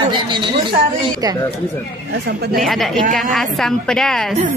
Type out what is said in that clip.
Ini ada ikan asam pedas.